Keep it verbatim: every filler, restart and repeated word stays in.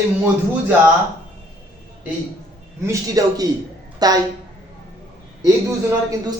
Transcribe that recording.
মধু যা, এই মিষ্টিটাও কি তাই। এই দুজনের কিন্তু।